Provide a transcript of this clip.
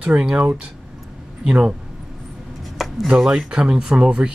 Filtering out, you know, the light coming from over